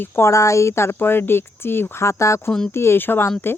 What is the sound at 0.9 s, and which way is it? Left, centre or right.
Speech, left.